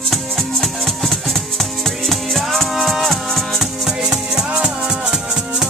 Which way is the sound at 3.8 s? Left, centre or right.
Centre.